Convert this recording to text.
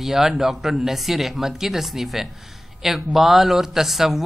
Doctor Naseer Ahmad की तसनीफ़ है। इकबाल और तसव्वुफ़।